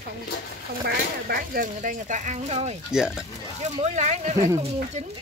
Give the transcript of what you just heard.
Không bán, bán gần ở đây người ta ăn thôi. Dạ. Chứ mối lái nó lại không mua chính.